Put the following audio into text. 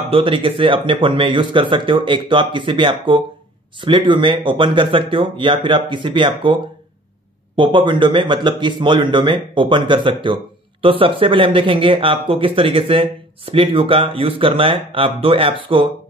आप दो तरीके से अपने फोन में यूज कर सकते हो। एक तो आप किसी भी ऐप को स्प्लिट व्यू में ओपन कर सकते हो या फिर आप किसी भी ऐप को पॉपअप विंडो में मतलब कि स्मॉल विंडो में ओपन कर सकते हो। तो सबसे पहले हम देखेंगे आपको किस तरीके से स्प्लिट व्यू का यूज करना है। आप दो ऐप्स को